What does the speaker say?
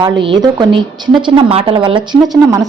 వాళ్ళు ఏదో కొన్ని చిన్న చిన్న మాటల వల్ల చిన్న చిన్న మనసు.